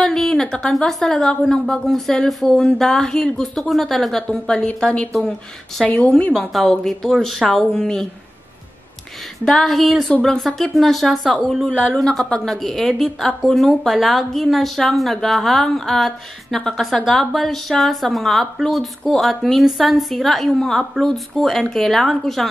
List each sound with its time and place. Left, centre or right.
0.0 s a sound: centre
1.0 s speech: centre
4.6 s a woman's voice: centre
5.8 s speech: centre
9.4 s speech: centre